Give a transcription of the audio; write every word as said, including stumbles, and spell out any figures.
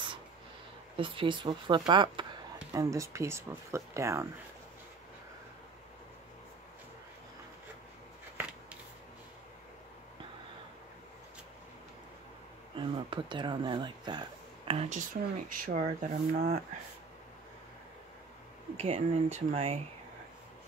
This piece will flip up and this piece will flip down. And we'll put that on there like that. And I just want to make sure that I'm not getting into my